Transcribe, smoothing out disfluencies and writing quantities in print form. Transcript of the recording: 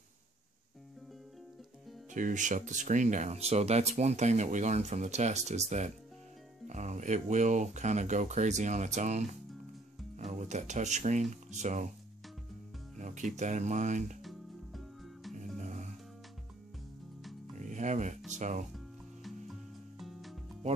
To shut the screen down. So that's one thing that we learned from the test, is that it will kind of go crazy on its own with that touch screen. So, keep that in mind. And there you have it. So.